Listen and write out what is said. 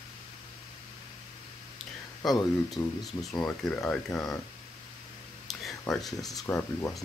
Hello YouTube, this is Mr. Ron K the Icon. Like, share, subscribe if you watching.